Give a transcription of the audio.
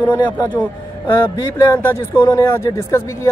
उन्होंने अपना जो बी प्लान था जिसको उन्होंने आज डिस्कस भी किया।